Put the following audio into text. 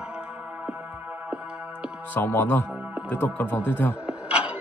Sáu món rồi. Tiếp tục căn phòng tiếp theo.